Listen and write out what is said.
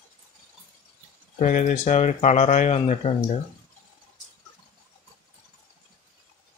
ഇപ്പോൾ ഏകദേശം ആ ഒരു കളറായി വന്നിട്ടുണ്ട്.